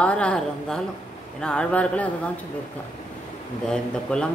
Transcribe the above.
யாராக இருந்தாலும், ஏன்னா ஆழ்வார்களே அதை தான் சொல்லியிருக்கார். இந்த குலம்.